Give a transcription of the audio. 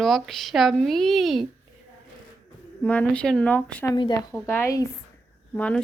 নকশামি, মানুষের নকশামি দেখো গাইস। মানুষ।